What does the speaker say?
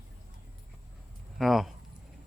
อ้าว